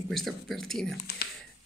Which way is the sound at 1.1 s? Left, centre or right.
Left.